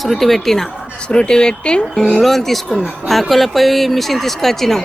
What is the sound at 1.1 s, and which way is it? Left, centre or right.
Speech, centre.